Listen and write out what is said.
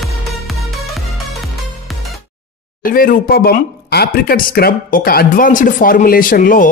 అల్వే రూపబం apricot scrub ఒక advanced formulation లో.